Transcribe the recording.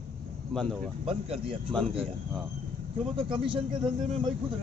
बंद होगा। बंद कर दिया, छोड़ दिया। बंद कर दिया, हाँ। क्यों, वो तो कमीशन के धंधे में मैं खुद।